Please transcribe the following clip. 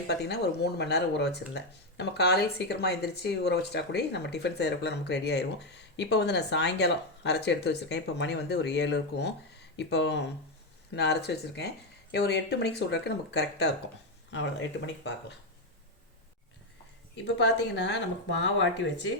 பார்த்திங்கன்னா ஒரு 3 மணி நேரம் ஊற வச்சுருந்தேன். நம்ம காலையில் சீக்கிரமாக எந்திரிச்சு ஊற வச்சிட்டா கூட நம்ம டிஃபன் செய்கிறக்குள்ளே நமக்கு ரெடி ஆயிரும். இப்போ வந்து நான் சாயங்காலம் அரைச்சி எடுத்து வச்சுருக்கேன். இப்போ மணி வந்து ஒரு 7 இருக்கும். இப்போ நான் அரைச்சி வச்சுருக்கேன். ஒரு 8 மணிக்கு சுடுறதுக்கு நமக்கு கரெக்டாக இருக்கும். அவ்வளோதான், 8 மணிக்கு பார்க்கலாம். இப்போ பார்த்தீங்கன்னா நமக்கு மாவு ஆட்டி வச்சு.